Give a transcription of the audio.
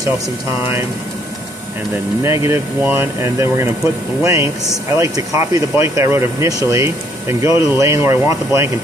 Yourself some time, and then -1, and then we're going to put blanks. I like to copy the blank that I wrote initially, then go to the lane where I want the blank and